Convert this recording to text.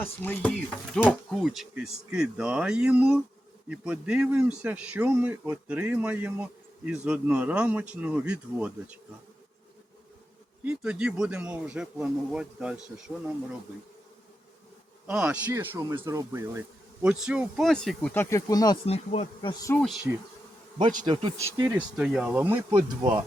Зараз ми їх до кучки скидаємо і подивимося, що ми отримаємо із однорамочного відводочка. І тоді будемо вже планувати далі, що нам робити. А, ще що ми зробили. Оцю пасіку, так як у нас нехватка суші, бачите, тут 4 стояло, ми по 2.